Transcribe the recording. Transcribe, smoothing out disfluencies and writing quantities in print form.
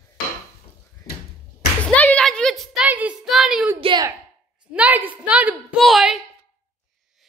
It's not you stand, it's not you girl. It's not a boy.